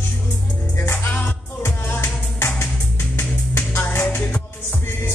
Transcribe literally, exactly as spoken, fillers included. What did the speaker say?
You as I arrived, I had to come and speak.